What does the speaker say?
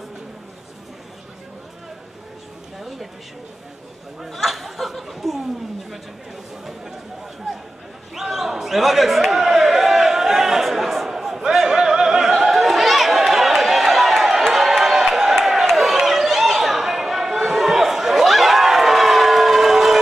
Bah oui, il y a des choses. Allez, va, Gus.